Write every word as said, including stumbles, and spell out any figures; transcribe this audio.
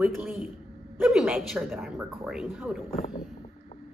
Quickly, let me make sure that I'm recording. Hold on.